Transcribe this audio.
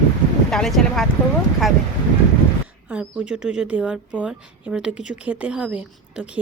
ডালে চালে ভাত করবো, খাবে। আর পুজো টুজো দেওয়ার পর এবার তো কিছু খেতে হবে, তো খেয়ে।